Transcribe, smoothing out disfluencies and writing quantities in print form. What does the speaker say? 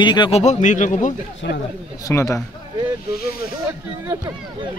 मिरिक र को पो? मिरिक र को पो? सुनता।